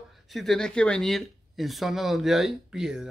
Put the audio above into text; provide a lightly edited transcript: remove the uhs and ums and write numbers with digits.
si tenés que venir en zona donde hay piedra.